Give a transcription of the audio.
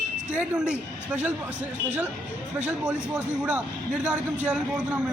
State నుండి special police ఫోర్స్ని కూడా నిర్ధారితం చేయాలని కోరుతున్నాం మేము.